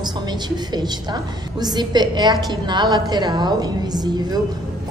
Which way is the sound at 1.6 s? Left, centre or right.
Centre.